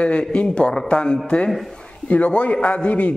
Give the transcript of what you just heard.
Importante y lo voy a dividir.